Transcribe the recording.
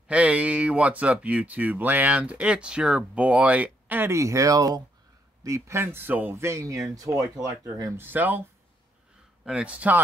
Hey, what's up, YouTube land? It's your boy, Eddie Hill, the Pennsylvanian toy collector himself, and it's time.